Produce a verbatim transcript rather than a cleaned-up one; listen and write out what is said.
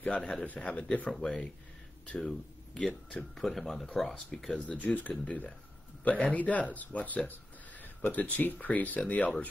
God had to have a different way to get to put him on the cross because the Jews couldn't do that. But Yeah. And he does. Watch this. But the chief priests and the elders